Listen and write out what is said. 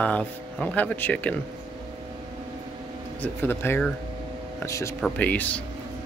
I don't have a chicken. Is it for the pair? That's just per piece.